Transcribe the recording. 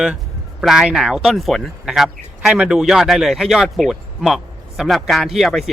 ปลายหนาวต้นฝนนะครับ ให้มาดูยอดได้เลย ถ้ายอดปูดเหมาะสำหรับการที่เอาไปเสียบ